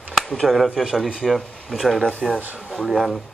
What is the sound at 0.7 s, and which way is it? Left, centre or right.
Speech, centre.